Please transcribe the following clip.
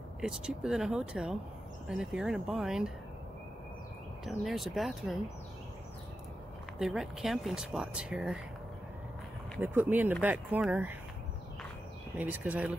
It's cheaper than a hotel, and if you're in a bind, down there's a bathroom. They rent camping spots here. They put me in the back corner. Maybe it's because I look